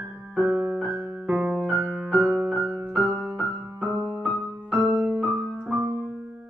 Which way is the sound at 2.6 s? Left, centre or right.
Right.